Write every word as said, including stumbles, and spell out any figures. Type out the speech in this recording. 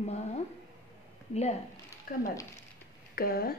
ಮ ಲ ಕಮಲ್. ಕ.